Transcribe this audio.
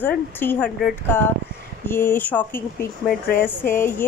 300 का ये shocking pink में ड्रेस है। ये।